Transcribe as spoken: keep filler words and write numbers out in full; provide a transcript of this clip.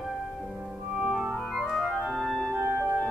(no speech)